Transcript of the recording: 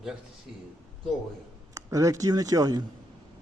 Як ти сіє? Довго є. Реактивні тяги.